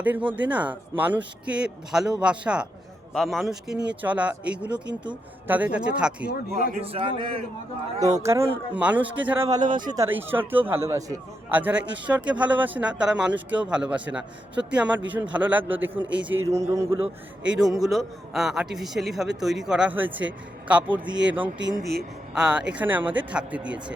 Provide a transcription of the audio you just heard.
তাদের মধ্যে না মানুষকে ভালোবাসা বা মানুষকে নিয়ে চলা, এগুলো কিন্তু তাদের কাছে থাকে। তো কারণ মানুষকে যারা ভালোবাসে তারা ঈশ্বরকেও ভালোবাসে, আর যারা ঈশ্বরকে ভালোবাসে না তারা মানুষকেও ভালোবাসে না। সত্যি আমার ভীষণ ভালো লাগলো। দেখুন এই যে এই রুমগুলো, এই রুমগুলো আর্টিফিশিয়ালিভাবে তৈরি করা হয়েছে কাপড় দিয়ে এবং টিন দিয়ে, এখানে আমাদের থাকতে দিয়েছে।